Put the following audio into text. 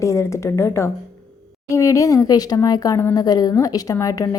ചെയ്തെടുത്തിട്ടുണ്ട് കേട്ടോ. ഈ വീഡിയോ നിങ്ങൾക്ക് ഇഷ്ടമായി കാണുമെന്ന് കരുതുന്നു. ഇഷ്ടമായിട്ടുണ്ടെങ്കിൽ.